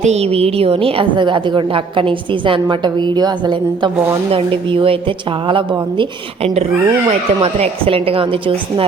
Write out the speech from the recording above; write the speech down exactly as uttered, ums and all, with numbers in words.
ఈ వీడియోని అసలు అదిగోండి, అక్కడి నుంచి తీసాను అనమాట వీడియో. అసలు ఎంత బాగుందండి వ్యూ అయితే, చాలా బాగుంది. అండ్ రూమ్ అయితే మాత్రం ఎక్సలెంట్గా ఉంది, చూస్తున్నారు.